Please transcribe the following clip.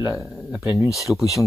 La pleine lune, c'est l'opposition.